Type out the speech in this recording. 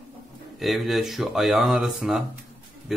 Evle şu ayağın arasına.